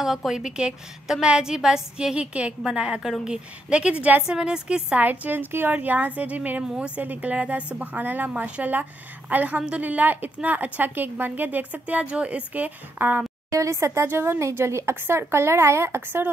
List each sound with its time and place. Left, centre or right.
0.3 s a woman's voice: centre
4.9 s a woman's voice: right
13.5 s a woman's voice: right
14.0 s a woman's voice: right
14.5 s speech: right